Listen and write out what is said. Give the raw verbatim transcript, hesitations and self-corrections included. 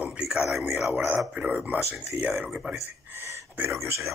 Complicada y muy elaborada, pero es más sencilla de lo que parece. Espero que os haya